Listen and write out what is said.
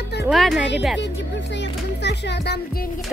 Ладно, ребят. Деньги, потому что я потом Саше отдам деньги.